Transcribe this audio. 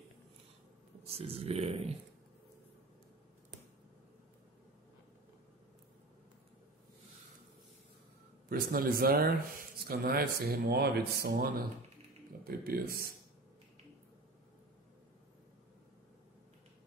Pra vocês verem. Personalizar os canais, você remove, adiciona apps.